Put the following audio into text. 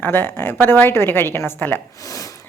അത് പതിവായിട്ട് ഇവർ കഴിക്കുന്ന സ്ഥലം.